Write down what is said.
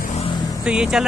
तो ये चल।